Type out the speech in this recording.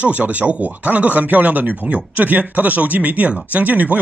瘦小的小伙谈了个很漂亮的女朋友。这天，他的手机没电了，想借女朋友。